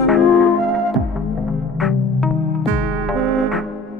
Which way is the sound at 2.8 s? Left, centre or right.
Right.